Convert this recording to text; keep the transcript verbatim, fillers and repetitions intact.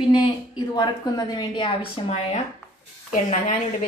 പിന്നെ ഇത് വറുക്കുന്നതിന് വേണ്ടി ആവശ്യമായ എണ്ണ ഞാനിവിടെ.